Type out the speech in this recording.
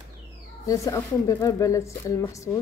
سأقوم بغربلة المحصول.